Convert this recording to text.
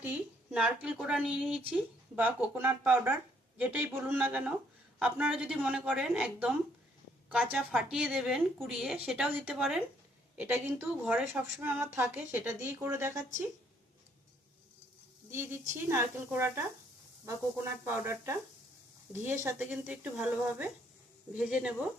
নারকেল কোড়া নিয়ে নিয়েছি বা কোকোনাট পাউডার, যেটাই বলুন না কেন। আপনারা যদি মনে করেন একদম কাঁচা ফাটিয়ে দেবেন কুড়িয়ে, সেটাও দিতে পারেন। এটা কিন্তু ঘরে সবসময় আমার থাকে, সেটা দিয়েই করে দেখাচ্ছি। দিয়ে দিচ্ছি নারকেল কোড়াটা বা কোকোনাট পাউডারটা। ঘিয়ের সাথে কিন্তু একটু ভালোভাবে ভেজে নেব।